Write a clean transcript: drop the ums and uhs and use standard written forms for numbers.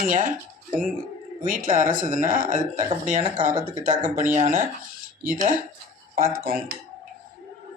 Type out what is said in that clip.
நீங்கள் உங்கள் வீட்டில் அரைச்சதுன்னா அதுக்கு தக்கபடியான காரத்துக்கு தக்கபடியான இதை பார்த்துக்கோங்க.